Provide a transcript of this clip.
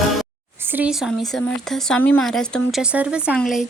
श्री स्वामी समर्थ. स्वामी महाराज तुमच्या सर्व चांगल्या.